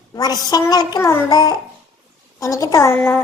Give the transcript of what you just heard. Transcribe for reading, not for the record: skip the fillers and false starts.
വർഷങ്ങൾക്ക് മുമ്പ് എനിക്ക് തോന്നുന്നു.